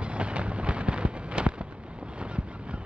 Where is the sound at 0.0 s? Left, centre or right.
Right.